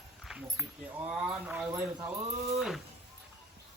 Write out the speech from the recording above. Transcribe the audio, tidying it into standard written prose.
หมกจิตใจอ่อน อ่อยไว้เฒ่าเอ้ย